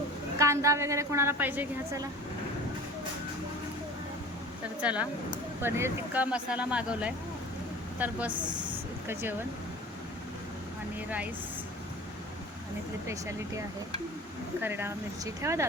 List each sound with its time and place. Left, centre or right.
0.3 s a woman's voice: centre
4.8 s a woman's voice: centre
8.3 s a woman's voice: centre
14.6 s a woman's voice: centre